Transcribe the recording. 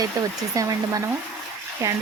అయితే వచ్చేసామండి మనం.